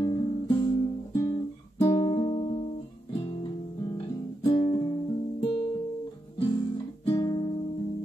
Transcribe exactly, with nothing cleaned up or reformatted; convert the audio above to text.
(no speech)